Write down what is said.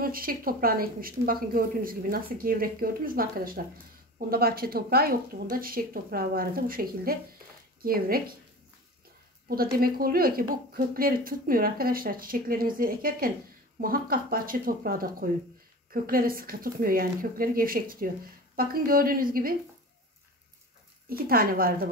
Çiçek toprağına ekmiştim. Bakın gördüğünüz gibi nasıl gevrek, gördünüz mü arkadaşlar? Bunda bahçe toprağı yoktu. Bunda çiçek toprağı vardı. Bu şekilde gevrek. Bu da demek oluyor ki bu kökleri tutmuyor arkadaşlar. Çiçeklerinizi ekerken muhakkak bahçe toprağı da koyun. Kökleri sıkı tutmuyor yani. Kökleri gevşek tutuyor. Bakın gördüğünüz gibi iki tane vardı.